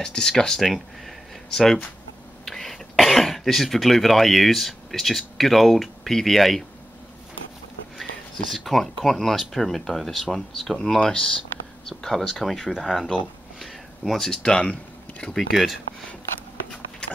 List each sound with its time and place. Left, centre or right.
0.0 s speech: centre
0.6 s speech: centre
8.0 s speech: centre
12.0 s speech: centre
13.1 s a sound: centre
14.4 s speech: left
15.3 s speech: centre